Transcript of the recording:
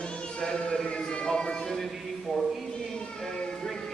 Said that it is an opportunity for eating and drinking.